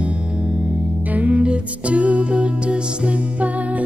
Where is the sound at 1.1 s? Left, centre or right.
Right.